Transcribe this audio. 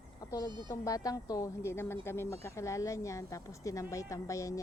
Katulad nitong batang to, hindi naman kami magkakilala niyan, tapos tinambay-tambayan niya.